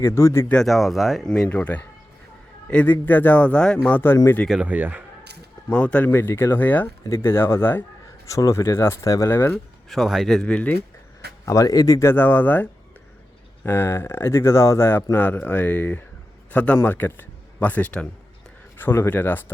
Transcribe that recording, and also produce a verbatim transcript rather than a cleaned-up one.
দুই দিক দিয়ে যাওয়া যায় মেইন রোডে। এদিক দিয়ে যাওয়া যায় মাতুয়াইল মেডিকেল হইয়া, মাতুয়াইল মেডিকেল হইয়া এদিক দিয়ে যাওয়া যায়, ষোলো ফিটের রাস্তা অ্যাভেলেবেল, সব হাইরাইজ বিল্ডিং। আবার এদিক দিয়ে যাওয়া যায়, এদিক দিয়ে যাওয়া যায় আপনার ওই সাদ্দাম market bus stand, ষোলো ফিটের রাস্তা।